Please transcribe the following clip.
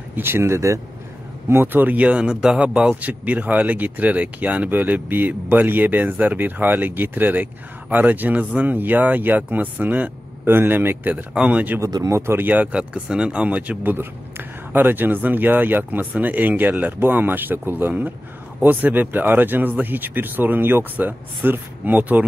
İçinde de motor yağını daha balçık bir hale getirerek, yani böyle bir baliye benzer bir hale getirerek aracınızın yağ yakmasını önlemektedir. Amacı budur. Motor yağ katkısının amacı budur. Aracınızın yağ yakmasını engeller. Bu amaçla kullanılır. O sebeple aracınızda hiçbir sorun yoksa sırf motor